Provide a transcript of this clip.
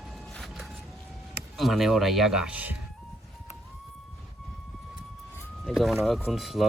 মানে ওরা ইয়া ঘাস। এই যেমন এখন স্লো।